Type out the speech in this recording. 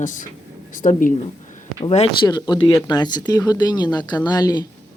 Стабільно. Вечір о 19 годині на каналі.